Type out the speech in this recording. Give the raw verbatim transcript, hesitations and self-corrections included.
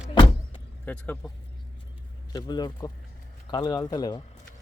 తెచ్చుకోపో, చెప్పులు తొడుక్కో. కాలు కాలుతలేవా?